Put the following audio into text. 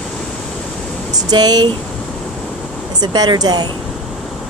Today is a better day.